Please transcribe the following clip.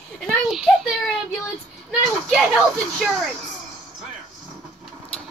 And I will get their ambulance, and I will get health insurance!